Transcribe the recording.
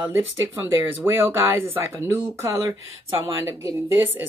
Lipstick from there as well, guys. It's like a nude color. So I wind up getting this as